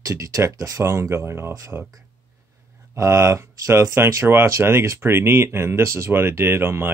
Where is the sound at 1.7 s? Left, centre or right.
Centre.